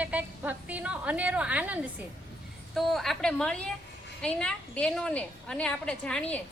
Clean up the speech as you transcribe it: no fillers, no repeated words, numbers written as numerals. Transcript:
કંઈક ભક્તિનો અનેરો આનંદ છે. તો આપણે મળીએ અહીંના બહેનોને અને આપણે જાણીએ.